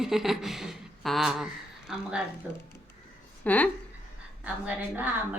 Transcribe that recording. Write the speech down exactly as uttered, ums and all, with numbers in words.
ఆ. అమ్మగారితో. ఆ? అమ్మగారండి అమ్మ.